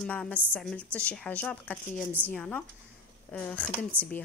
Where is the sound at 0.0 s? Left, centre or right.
Centre.